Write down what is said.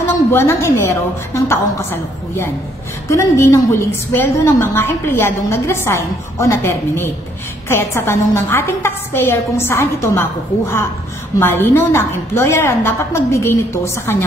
Ng buwan ng Enero ng taong kasalukuyan. Ganon din ang huling sweldo ng mga empleyadong nag-resign o na-terminate. Kaya't sa tanong ng ating taxpayer kung saan ito makukuha, malinaw na ang employer ang dapat magbigay nito sa kanyang